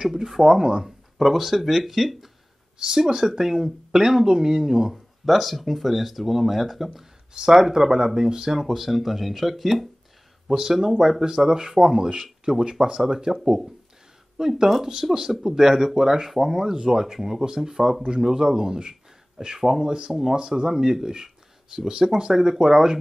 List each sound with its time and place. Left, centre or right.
0.1 s speech: centre
0.8 s speech: centre
2.8 s speech: centre
4.8 s speech: centre
10.5 s speech: right
15.0 s speech: centre